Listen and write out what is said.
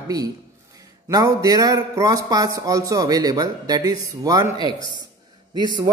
Now there are cross paths also available, that is 1x. This